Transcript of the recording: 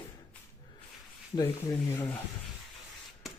Деякою мірою.